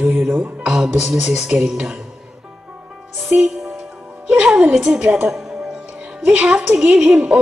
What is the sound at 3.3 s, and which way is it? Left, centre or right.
Speech, right.